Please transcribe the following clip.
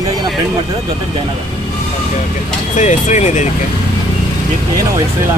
ಹೀಗಾಗಿ ನಾನು ಫ್ರೆಂಡ್ ಮಾಡ್ತಿದ್ದೆ, ಜೊತೆ ಜಾಯ್ನ್ ಆಗ. Okay okay sir, ಹೆಸರೇನಿದೆ ಇದಕ್ಕೆ? ಏನು ಹೆಸರಿಲ್ಲ.